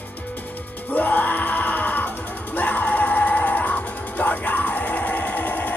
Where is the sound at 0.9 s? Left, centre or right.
Left.